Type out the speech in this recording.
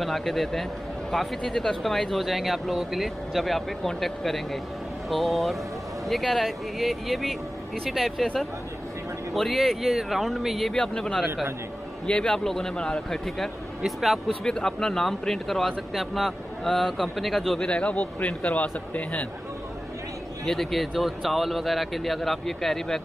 बना के देते हैं। काफ़ी चीज़ें कस्टमाइज़ हो जाएंगे आप लोगों के लिए जब यहाँ पे कांटेक्ट करेंगे। और ये क्या रहा है, ये भी इसी टाइप से है सर? और ये राउंड में ये भी आपने बना रखा है, ये भी आप लोगों ने बना रखा है, ठीक है। इस पर आप कुछ भी अपना नाम प्रिंट करवा सकते हैं, अपना कंपनी का जो भी रहेगा वो प्रिंट करवा सकते हैं। ये देखिए जो चावल वगैरह के लिए अगर आप ये कैरी बैग।